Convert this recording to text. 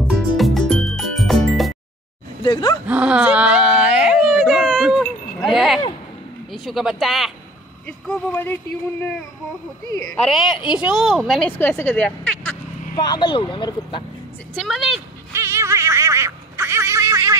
देख लो। हाँ, ईशू का बच्चा है। इसको वो वाली ट्यून वो होती है। अरे ईशू, मैंने इसको ऐसे कर दिया, पागल हो गया मेरा कुत्ता। सिम्बा देख।